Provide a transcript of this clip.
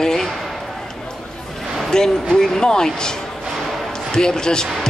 Then we might be able to